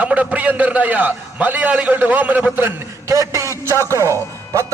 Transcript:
നമ്മുടെ പ്രിയങ്കരനായ മലയാളികളുടെ ഓമനപുത്രൻ KT Chacko.